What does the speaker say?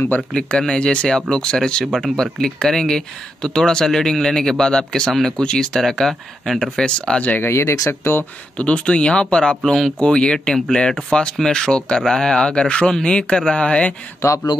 पर क्लिक करना है। जैसे आप लोग सर्च बटन पर क्लिक करेंगे तो थोड़ा सा लोडिंग लेने के बाद आपके सामने कुछ इस तरह का इंटरफेस आ जाएगा, ये देख सकते हो। तो दोस्तों यहाँ पर आप लोगों को ये टेम्पलेट फर्स्ट में शो कर रहा है, अगर शो नहीं कर रहा है तो आप लोगों